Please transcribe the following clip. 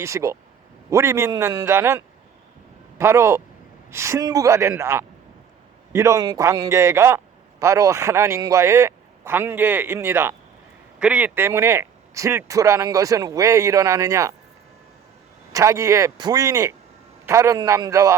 이시고 우리 믿는 자는 바로 신부가 된다. 이런 관계가 바로 하나님과의 관계입니다. 그렇기 때문에 질투라는 것은 왜 일어나느냐? 자기의 부인이 다른 남자와